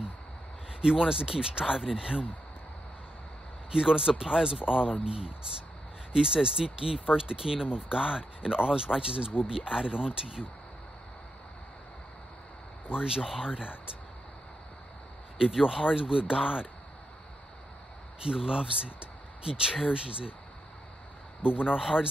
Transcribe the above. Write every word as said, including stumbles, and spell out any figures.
He wants us to keep striving in him. He's gonna supply us of all our needs. He says, seek ye first the kingdom of God, and all his righteousness will be added onto you. Where's your heart at? If your heart is with God, he loves it. He cherishes it. But when our heart is